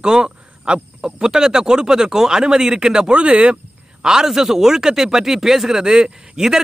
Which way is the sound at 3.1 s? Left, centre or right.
Right.